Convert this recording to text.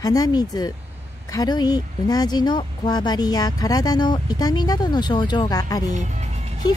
鼻水、軽いうなじのこわばりや体の痛みなどの症状があり、皮